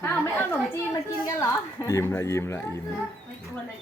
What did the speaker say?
อ้าวไม่เอาขนมจีนมากินกันเหรอ ยิ้มละยิ้มละยิ้มละ ไม่กลัวเลย